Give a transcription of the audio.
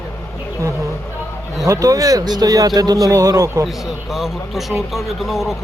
Угу. Готові стояти до Нового року? Та, то, що готові до Нового року.